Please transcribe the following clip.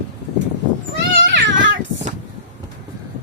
Where's?